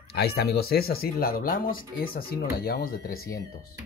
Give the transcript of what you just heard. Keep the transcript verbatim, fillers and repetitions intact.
Ahí está, amigos, esa sí la doblamos, esa sí nos la llevamos de trescientos.